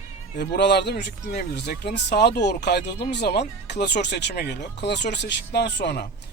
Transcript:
Buralarda müzik dinleyebiliriz. Ekranı sağa doğru kaydırdığımız zaman klasör seçime geliyor. Klasörü seçtikten sonra